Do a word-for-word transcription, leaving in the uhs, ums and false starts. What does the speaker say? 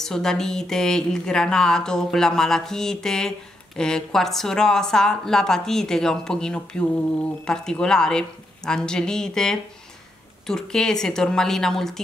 Sodalite, il granato, la malachite, eh, quarzo rosa, l'apatite che è un pochino più particolare, angelite, turchese, tormalina multicolore.